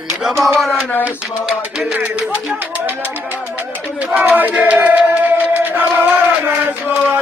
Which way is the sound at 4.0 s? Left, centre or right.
Right.